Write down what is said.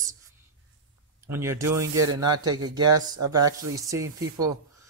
When you're doing it and not take a guess. I've actually seen people